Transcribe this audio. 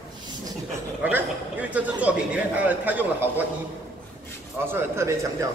OK，因为这支作品里面他用了好多一，啊，所以特别强调。